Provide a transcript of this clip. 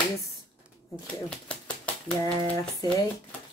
Please. Thank you. Yeah, see?